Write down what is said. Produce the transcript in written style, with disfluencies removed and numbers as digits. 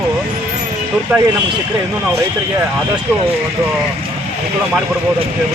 ತುರ್ತಾಗಿ ನಮ್ಗೆ ಸಿಕ್ಕರೆ ಇನ್ನೂ ನಾವು ರೈತರಿಗೆ ಆದಷ್ಟು ಒಂದು ಅನುಕೂಲ ಮಾಡಿಕೊಡ್ಬೋದು ಅಂತ.